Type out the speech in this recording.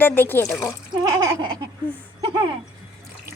দেখিয়ে দেবো।